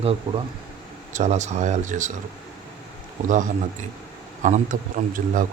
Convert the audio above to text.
కూడా చాలా సహాయాలు చేశారు. ఉదాహరణకి అనంతపురం జిల్లాకు.